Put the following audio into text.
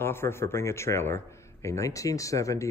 Offer for Bring a Trailer, a 1970